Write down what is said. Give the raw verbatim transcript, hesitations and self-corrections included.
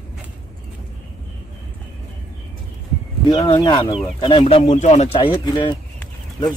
Nữa nó ngàn rồi vừa. Cái này mình đang muốn cho nó cháy hết cái lớp.